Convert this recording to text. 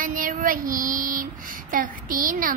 रहीम। तख्ती।